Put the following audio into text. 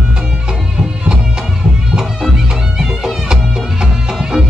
(no speech)